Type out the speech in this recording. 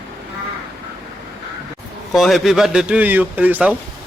Happy birthday to you. এদিকে চাও।